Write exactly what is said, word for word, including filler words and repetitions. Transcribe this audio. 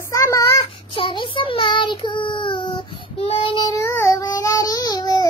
Sama cari samariku, meneru menari.